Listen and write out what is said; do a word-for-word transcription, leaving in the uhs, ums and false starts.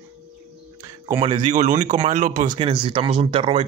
Como les digo, lo único malo, pues, es que necesitamos un Terrorbyte.